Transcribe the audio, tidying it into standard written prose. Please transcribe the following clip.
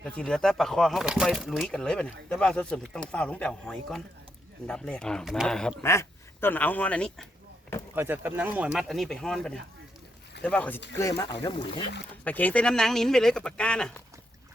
ก็สิเหลือแต่ปลาคอเขาก็ค่อยลุยกันเลยบัดนี้แต่ว่าเสริมต้องเฝ้าลงไปเอาหอยก่อนอันดับแรก มาครับ มาต้นเอาฮ้อนอันนี้ คอยจะกับนางหมวยมัดอันนี้ไปฮ้อนปะเนี่ย แต่ว่าขอยสิเกลือมาเอาเด้อหมวยนะไปเข่งใส่น้ำนางนิ้นไปเลยกับปากกาน่ะ